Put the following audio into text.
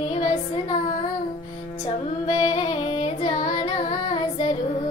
बसना, चंबे जाना जरूर।